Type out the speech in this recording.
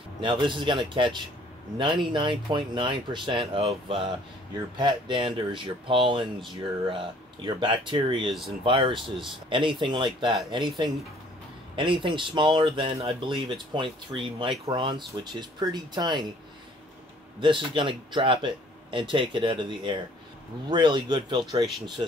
Now this is going to catch 99.9% of your pet danders, your pollens, your bacterias and viruses, anything like that. Anything smaller than, I believe it's 0.3 microns, which is pretty tiny. This is going to trap it and take it out of the air. Really good filtration system.